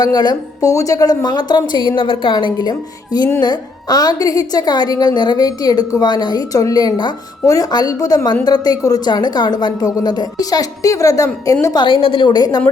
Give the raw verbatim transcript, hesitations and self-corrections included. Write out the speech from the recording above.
ങ്ങളും പൂജകളും മാത്രം ചെയ്യുന്നവർക്കാണെങ്കിലും ഇന്ന് ആഗ്രഹിച്ച കാര്യങ്ങൾ നിറവേറ്റിയെടുക്കുവാനായി ചൊല്ലേണ്ട ഒരു അത്ഭുത മന്ത്രത്തെക്കുറിച്ചാണ് കാണുവാൻ പോകുന്നത്. ഈ ഷഷ്ടി വ്രതം എന്ന് പറയുന്നതിലൂടെ നമ്മുടെ